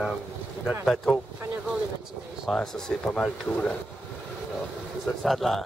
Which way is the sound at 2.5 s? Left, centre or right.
Centre.